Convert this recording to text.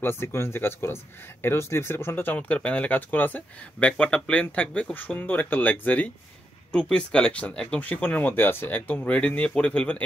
Plus sequence দিয়ে কাজ করা আছে। এটাও স্লিভসের পোর্শনটা চমৎকার প্যানেলে কাজ করা আছে। ব্যাক পার্টটা প্লেন থাকবে। খুব সুন্দর একটা luxury two piece collection, একদম শিফনের মধ্যে আছে, একদম রেডি নিয়ে পরে ফেলবেন।